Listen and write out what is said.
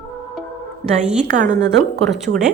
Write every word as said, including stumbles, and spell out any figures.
ദാ ഈ കാണുന്നതും കുറച്ചുകൂടെ.